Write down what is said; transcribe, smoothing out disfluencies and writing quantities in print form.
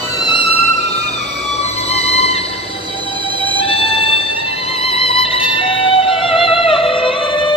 (no speech)